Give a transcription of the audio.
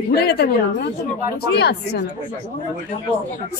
ঘুরে যেতে বলুন, বুঝেই আসছে না।